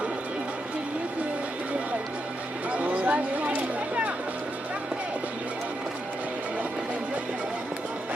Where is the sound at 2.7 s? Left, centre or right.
Right.